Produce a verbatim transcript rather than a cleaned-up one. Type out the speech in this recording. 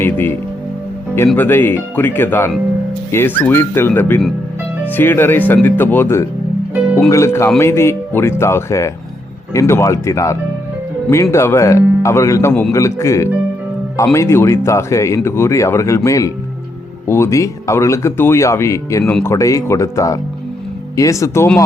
அமைதி என்பதை குறிக்கத்தான் இயேசு உயிர்த்தெழுந்த பின் சீடரை சந்தித்தபோது உங்களுக்கு அமைதி உரித்தாக என்று வாழ்த்தினார். மீண்டு அவர் அவர்களிடம் உங்களுக்கு அமைதி உரித்தாக என்று கூறி அவர்கள் மேல் ஊதி அவர்களுக்கு தூயாவி என்னும் கொடையை கொடுத்தார். இயேசு தோமா.